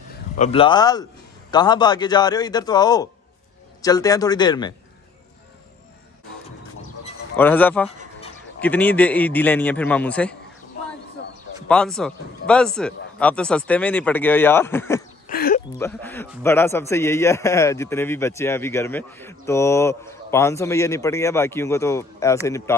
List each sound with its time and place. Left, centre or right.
0.4 s a man's voice: centre
7.3 s a man's voice: centre
11.6 s a man's voice: centre
15.2 s a sound: left
15.8 s a man's voice: centre